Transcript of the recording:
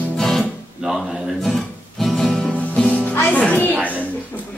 Long Island. I see. Island.